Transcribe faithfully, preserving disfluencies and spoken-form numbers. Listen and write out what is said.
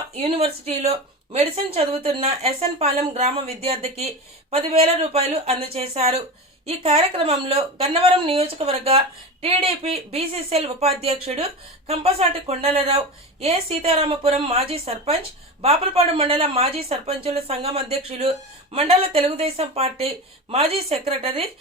యూనివర్సిటీలో మెడిసిన్ చదువుతున్న ఎస్ఎన్ పాలెం గ్రామ విద్యార్థికి పదివేల రూపాయలు అందజేశారు. ఈ కార్యక్రమంలో గన్నవరం నియోజకవర్గ టీడీపీ బీసీసీఎల్ ఉపాధ్యక్షుడు కంపసాటి కొండలరావు, ఏ సీతారామపురం మాజీ సర్పంచ్, బాపులపాడు మండల మాజీ సర్పంచుల సంఘం అధ్యక్షులు, మండల తెలుగుదేశం పార్టీ మాజీ సెక్రటరీ.